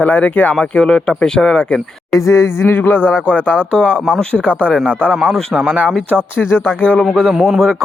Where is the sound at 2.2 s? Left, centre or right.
Left.